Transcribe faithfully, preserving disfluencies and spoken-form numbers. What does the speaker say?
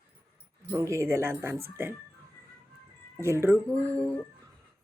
ಹಾಗೆ ಇದೆಲ್ಲ ಅಂತ ಅನಿಸುತ್ತೆ ಎಲ್ರಿಗೂ.